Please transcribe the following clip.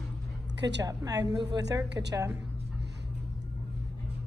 Good job. I move with her. Good job.